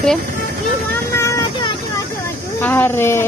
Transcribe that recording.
Are.